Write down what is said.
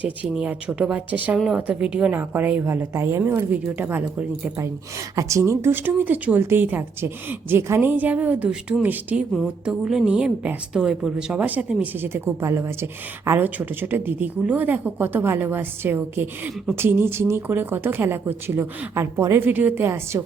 চিনি আর ছোটো বাচ্চার সামনে অত ভিডিও না করাই ভালো, তাই আমি ওর ভিডিওটা ভালো করে নিতে পারিনি। আর চিনির দুষ্টুমি তো চলতেই থাকছে, যেখানেই যাবে ও দুষ্টু মিষ্টি মুহূর্তগুলো নিয়ে ব্যস্ত হয়ে পড়বে, সবার সাথে মিশে যেতে খুব ভালোবাসে। আর ও ছোটো ছোটো দিদিগুলোও দেখো কত ভালোবাসছে ওকে, চিনি চিনি করে কত খেলা করছিল। আর পরের ভিডিওতে আসছে।